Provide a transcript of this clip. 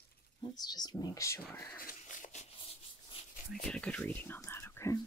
Let's just make sure we get a good reading on that, okay?